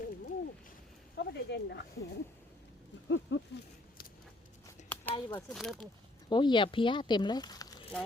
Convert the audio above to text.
ก็ไม่ได้เด่นนะ ใช่บ่สุดเลิศ โอ้เหยียบเพี้ยเต็มเลย